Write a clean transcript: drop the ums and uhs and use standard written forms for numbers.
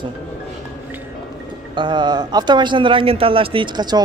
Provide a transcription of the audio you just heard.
Avtomashinani rangini tanlashda hech qachon.